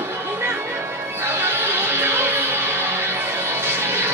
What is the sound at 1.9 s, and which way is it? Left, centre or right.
Music, right.